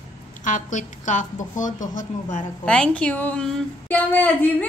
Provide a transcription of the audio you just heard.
आपको इत्तिकाफ बहुत बहुत मुबारक हो। Thank you. क्या मैं अजीब?